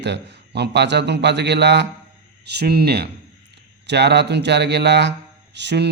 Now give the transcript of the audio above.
मग पाचातून पाच गेला शून्य, चारातून चार गेला शून्य.